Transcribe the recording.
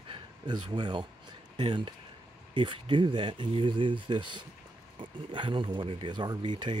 as well. And if you do that and you use this, I don't know what it is, RV tape.